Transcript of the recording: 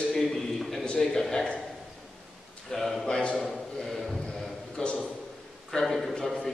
Basically, the NSA got hacked because of crappy cryptography.